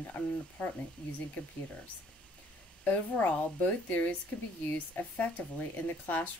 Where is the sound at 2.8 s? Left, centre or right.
Left.